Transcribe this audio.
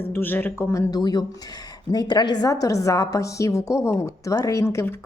Дуже рекомендую. Нейтралізатор запахів, у кого тваринки.